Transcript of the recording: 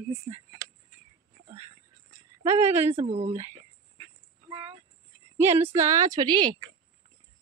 By by गरिदिनुहोस् न बुबुलाई। यहाँ हेर्नुहोस् न छोरी।